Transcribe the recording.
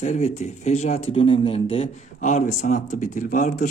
Serveti, Fecrati dönemlerinde ağır ve sanatlı bir dil vardır.